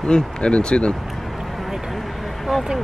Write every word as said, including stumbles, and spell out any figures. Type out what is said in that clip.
Mm, I didn't see them. I don't. I don't think.